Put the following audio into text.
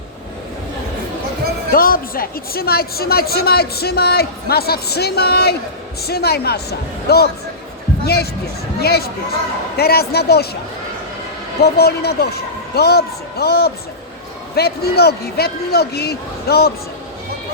Dobrze. I trzymaj, trzymaj, trzymaj, trzymaj. Masza, trzymaj. Trzymaj, Masza. Dobrze. Nie śpiesz, nie śpiesz. Teraz na dosiad. Powoli na dosiad. Dobrze, dobrze. Wepnij nogi, wepnij nogi. Dobrze.